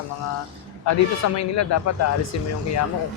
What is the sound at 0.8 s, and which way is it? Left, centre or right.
A man's voice, left.